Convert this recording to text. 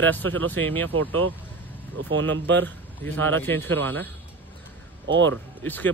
Address तो चलो same ही है, photo, phone number, ये सारा चेंज करवाना है। और इसके।